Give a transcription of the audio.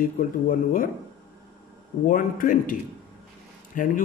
Equal to 1 over 120, and you